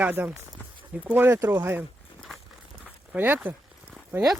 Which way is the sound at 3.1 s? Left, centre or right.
Right.